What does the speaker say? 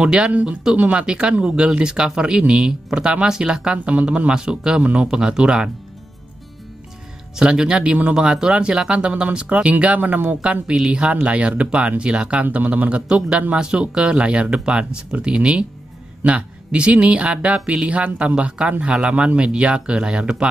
Kemudian untuk mematikan Google Discover ini, pertama silahkan teman-teman masuk ke menu pengaturan. Selanjutnya di menu pengaturan silahkan teman-teman scroll hingga menemukan pilihan layar depan. Silahkan teman-teman ketuk dan masuk ke layar depan seperti ini. Nah, di sini ada pilihan tambahkan halaman media ke layar depan.